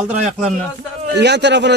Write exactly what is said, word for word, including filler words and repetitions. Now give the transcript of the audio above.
Kaldır ayaklarını. Yan tarafına.